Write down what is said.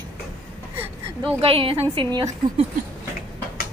Dugay niya sang senior.